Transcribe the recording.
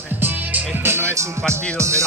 Esto no es un partido, pero